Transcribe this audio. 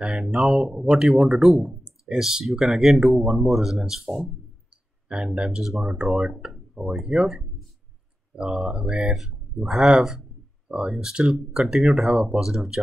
And now what you want to do is you can again do one more resonance form, and I'm just going to draw it over here, where you have you still continue to have a positive charge.